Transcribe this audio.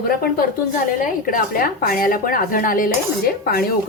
खोबरं पण परतून झालेलं आहे. इकडं आपल्या पाण्याला पण आधण आलेलं आहे, म्हणजे पाणी.